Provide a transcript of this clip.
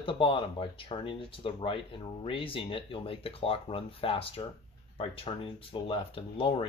At the bottom, by turning it to the right and raising it, you'll make the clock run faster. By turning it to the left and lowering